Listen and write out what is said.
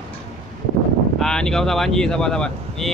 Ni kawasan banjir sahabat-sahabat. Ni.